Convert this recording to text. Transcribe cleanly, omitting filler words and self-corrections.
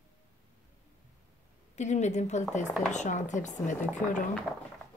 Dilimlediğim patatesleri şu an tepsime döküyorum.